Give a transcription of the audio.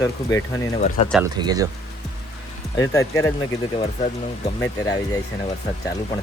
સરખું બેઠો નહીં ને વરસાદ ચાલુ થઈ ગયો. જો, હજુ તો અત્યારે જ મેં કીધું કે વરસાદનું ગમે ત્યારે આવી જાય છે અને વરસાદ ચાલુ પણ.